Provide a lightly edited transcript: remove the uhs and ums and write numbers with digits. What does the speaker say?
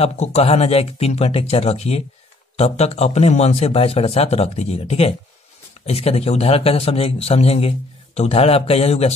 आपको कहा ना जाए कि 3.14 रखिए, तब तक अपने मन से 22/7 रख दीजिएगा, ठीक है। इसका देखिए उदाहरण कैसे समझेंगे, तो उदाहरण आपका यही हो गया।